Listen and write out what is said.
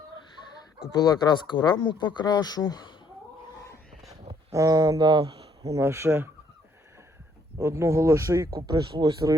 Купила краску, раму покрашу. А, да, у нас ще одну голошийку прийшлось.